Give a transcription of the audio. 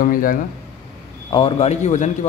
मिल जाएगा। और गाड़ी की वज़न की।